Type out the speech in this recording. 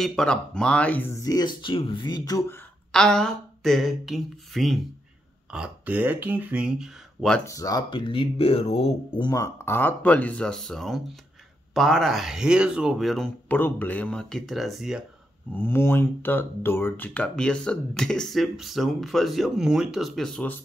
Para mais este vídeo, até que enfim, o WhatsApp liberou uma atualização para resolver um problema que trazia muita dor de cabeça, decepção e fazia muitas pessoas.